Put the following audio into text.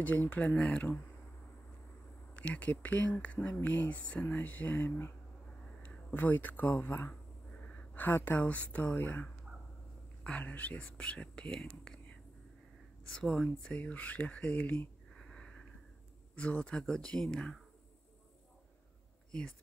Dzień pleneru. Jakie piękne miejsce na ziemi. Wojtkowa, chata Ostoja. Ależ jest przepięknie. Słońce już się chyli. Złota godzina. Jest.